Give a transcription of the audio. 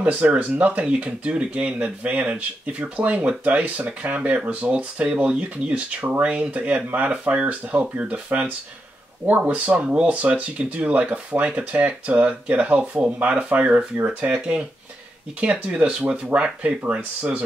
Is there is nothing you can do to gain an advantage. If you're playing with dice in a combat results table, you can use terrain to add modifiers to help your defense, or with some rule sets you can do like a flank attack to get a helpful modifier if you're attacking. You can't do this with rock, paper, and scissors.